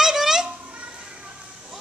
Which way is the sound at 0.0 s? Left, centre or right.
Centre.